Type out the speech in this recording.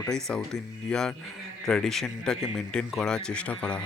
South ইন্ডিয়ার tradition টাকে maintain করার চেষ্টা করা হয়।